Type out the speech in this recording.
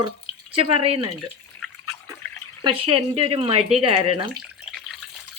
കുറച്ച് പറയുന്നുണ്ട്. പക്ഷെ എന്റെ ഒരു മടി കാരണം.